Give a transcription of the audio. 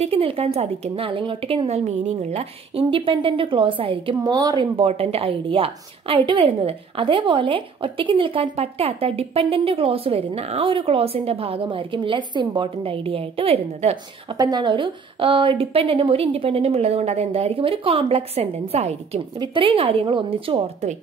ഒറ്റയ്ക്ക് നിൽക്കാൻ സാധിക്കുന്ന അല്ലെങ്കിൽ ഒറ്റയ്ക്ക് നിന്നാൽ മീനിങ് ഉള്ള ഇൻഡിപെൻഡന്റ് ക്ലോസ് ആയിരിക്കും more important idea ആയിട്ട് വരുന്നത്. അതേപോലെ ഒറ്റയ്ക്ക് നിൽക്കാൻ പറ്റാത്ത ഡിപ്പെൻഡന്റ് ക്ലോസ് വരുന്ന ആ ഒരു ക്ലോസിന്റെ ഭാഗമായിരിക്കും less important idea ആയിട്ട് വരുന്നത്. അപ്പം എന്താണ്, ഒരു ഡിപ്പെൻഡന്റും ഒരു ഇൻഡിപെൻഡന്റും ഉള്ളത് കൊണ്ട് അതെന്തായിരിക്കും, ഒരു കോംപ്ലക്സ് സെന്റൻസ് ആയിരിക്കും. അപ്പം ഇത്രയും കാര്യങ്ങൾ ഒന്നിച്ച് ഓർത്ത് വെക്കുക.